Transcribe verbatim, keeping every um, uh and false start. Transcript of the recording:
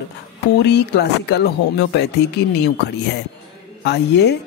पूरी classical homeopathy की नींव खड़ी है। आइए।